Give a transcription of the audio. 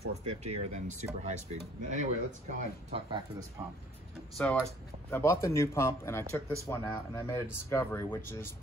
450 or then super high speed. Anyway, let's come and talk back to this pump. So I bought the new pump and I took this one out and I made a discovery, which is